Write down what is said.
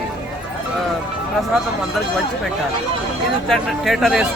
ప్రసాదం అందరికి పంచి పెట్టాలి. ఇది టేటర్.